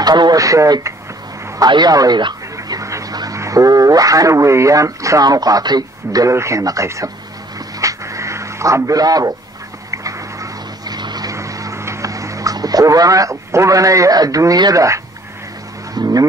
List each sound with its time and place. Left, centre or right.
0.0 s speech: right
1.6 s speech: right
2.5 s speech: right
6.3 s speech: right
6.6 s speech: right
7.8 s a sound: right
9.8 s vehicle: right
11.3 s vehicle: right
11.8 s speech: right
15.9 s speech: right